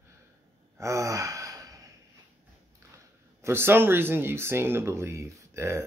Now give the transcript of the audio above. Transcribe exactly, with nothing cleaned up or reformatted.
Ah, for some reason, you seem to believe that.